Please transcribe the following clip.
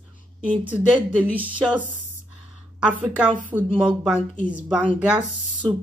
In today's delicious African food mukbang is banga soup.